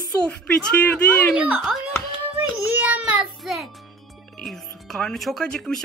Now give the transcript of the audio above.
Yusuf bitirdim. Arabamı yiyemezsin. Yusuf karnı çok acıkmış.